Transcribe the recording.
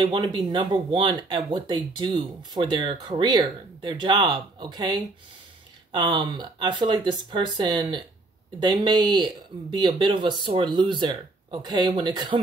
They want to be number one at what they do for their career, their job, okay? I feel like this person, they may be a bit of a sore loser, okay, when it comes